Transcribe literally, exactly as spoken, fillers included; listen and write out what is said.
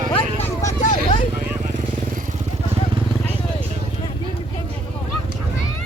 เฮ้ยป้าเจ้ยเฮ้ย